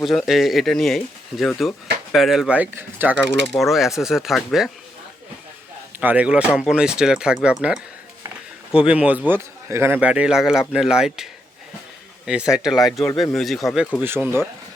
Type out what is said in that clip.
এটা নিয়েই, যেহেতু প্যাডেল বাইক, চাকাগুলো বড় এসএসের থাকবে, আর এগুলো সম্পূর্ণ স্টিলের থাকবে আপনার, খুবই মজবুত। এখানে ব্যাটারি লাগালে আপনার লাইট, এই সাইডটা লাইট জ্বলবে, মিউজিক হবে, খুবই সুন্দর।